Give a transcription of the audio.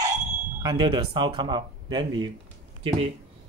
until the sound come out. Then we give it.